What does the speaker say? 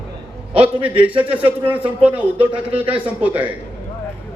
अहो, तुम्ही देशाच्या शत्रूंना संपवणार, उद्धव ठाकरेला काय संपवत आहे?